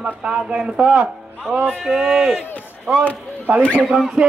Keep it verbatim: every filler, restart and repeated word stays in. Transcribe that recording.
Matagay na to. Okay. Oy, Talisay Council.